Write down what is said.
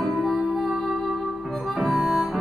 (no speech)